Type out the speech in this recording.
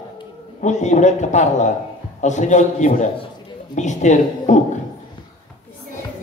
Un llibre que parla, el senyor llibre, Mr. Book.